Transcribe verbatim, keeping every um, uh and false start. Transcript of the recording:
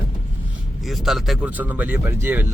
ഈ സ്ഥലത്തെക്കുറിച്ചൊന്നും വലിയ പരിചയമില്ല.